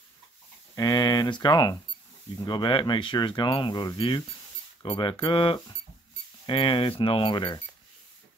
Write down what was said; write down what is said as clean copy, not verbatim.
And it's gone. You can go back, make sure it's gone. Go to view, go back up, and it's no longer there.